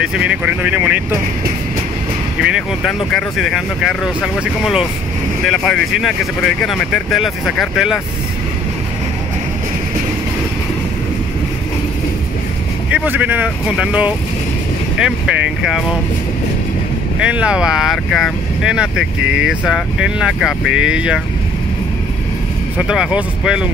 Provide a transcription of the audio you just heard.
Ahí se viene corriendo, viene bonito. Y viene juntando carros y dejando carros, algo así como los de la Parisina que se dedican a meter telas y sacar telas. Y pues se vienen juntando en Pénjamo, en La Barca, en Atequiza, en La Capilla. Son trabajosos pues los